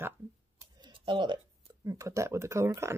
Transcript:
Cotton. I love it. Put that with the color cotton.